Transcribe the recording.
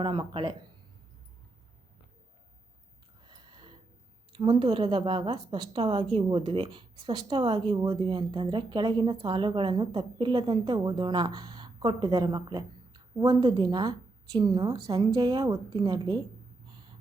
ಮಕ್ಕಳೇ. ಮುಂದುವರೆದ ಭಾಗ ಸ್ಪಷ್ಟವಾಗಿ ಓದುವೆ. ಸ್ಪಷ್ಟವಾಗಿ ಓದುವೆ ಅಂತಂದರೆ ಕೆಳಗಿನ ಸಾಲುಗಳನ್ನು ತಪ್ಪಿಲ್ಲದಂತೆ ಓದೋಣ ಕೊಟ್ಟಿದ್ದಾರೆ ಮಕ್ಕಳೇ. ಒಂದು ದಿನ ಚಿನ್ನು ಸಂಜೆಯ ಹೊತ್ತಿನಲ್ಲಿ.